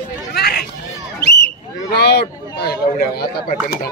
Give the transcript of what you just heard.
आता.